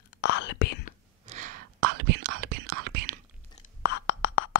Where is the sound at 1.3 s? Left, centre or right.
Right.